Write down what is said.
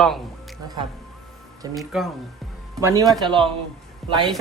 ล้องนะครับ จะมีกล้อง วันนี้ว่าจะลองไลฟ์